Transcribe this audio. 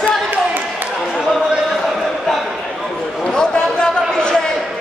Dobra, prawa bliżej.